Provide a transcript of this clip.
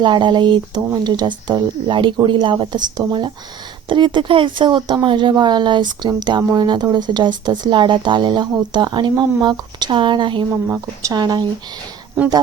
लाडाला येतो, म्हणजे जास्त लाडीगोडी लावत असतो मला. तर इथे खायचं होतं माझ्या बाळाला आईस्क्रीम, त्यामुळे ना थोडंसं जास्तच लाडात आलेला होता. आणि मम्मा खूप छान आहे, मम्मा खूप छान आहे. मग.